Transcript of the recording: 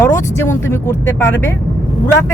খরচ যেমন তুমি করতে পারবে, উড়াতে।